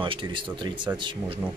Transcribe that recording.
Aj 430 možno.